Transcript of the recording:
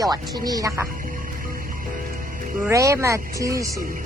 อดที่นี่นะคะ เรมาทูซี